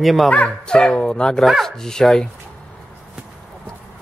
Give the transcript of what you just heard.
Nie mam co nagrać dzisiaj.